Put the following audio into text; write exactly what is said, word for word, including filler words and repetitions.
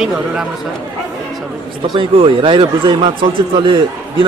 राम्रो छ सबै। तपाईँको हेराइ र बुझाइमा चलचित्रले दिन।